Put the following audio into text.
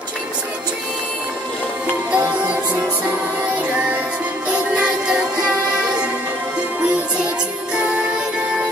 Dreams we dream, the hopes inside us, ignite the path we take to guide us.